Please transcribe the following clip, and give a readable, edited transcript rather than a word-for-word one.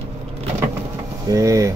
Oke.